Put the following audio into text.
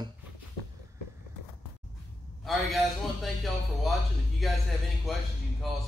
All right, guys, I want to thank y'all for watching. If you guys have any questions, you can call us.